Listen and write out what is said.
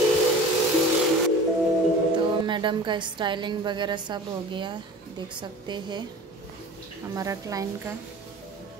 तो मैडम का स्टाइलिंग वगैरह सब हो गया, देख सकते हैं हमारा क्लाइंट का।